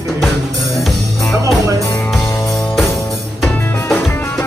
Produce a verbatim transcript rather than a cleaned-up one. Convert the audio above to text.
Come on, ladies.